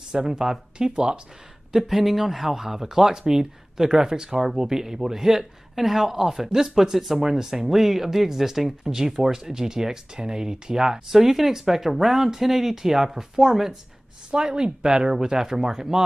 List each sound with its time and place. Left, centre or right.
0.1 s speech: centre
1.7 s speech: centre
14.3 s speech: right